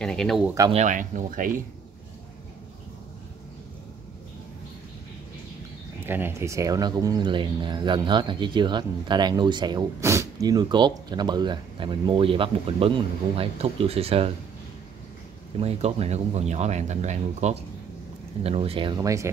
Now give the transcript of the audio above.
Cái này cái nu công nha các bạn, nu khỉ. Cây này thì sẹo nó cũng liền gần hết rồi chứ chưa hết, người ta đang nuôi sẹo với nuôi cốt cho nó bự rồi. Tại mình mua về bắt buộc mình bứng mình cũng phải thúc vô sơ sơ. Chứ mấy cốt này nó cũng còn nhỏ bạn, người ta đang nuôi cốt, người ta nuôi sẹo có mấy sẹo.